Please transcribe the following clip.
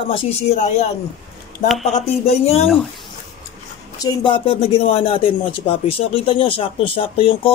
Masisira yan. Napakatibay niyang chain buffer na ginawa natin, mga chupapi. So kita nyo, sakto-sakto yung